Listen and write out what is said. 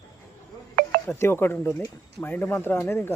ప్రతి ఒక్కటి ఉంటుంది. మైండ్ మంత్ర అనేది ఇంకా.